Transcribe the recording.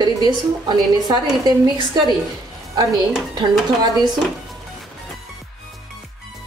કરી દઈશું અને એને સારી રીતે મિક્સ કરી અને ઠંડુ થવા દઈશું.